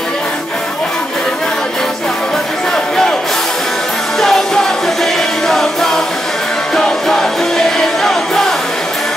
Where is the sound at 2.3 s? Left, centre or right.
Centre.